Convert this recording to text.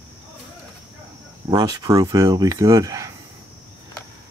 Rust proof it, it'll be good.